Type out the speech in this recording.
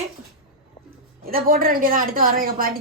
இதை போட்டுற வேண்டியதான். அடுத்த வாரம் எங்கள் பாட்டி.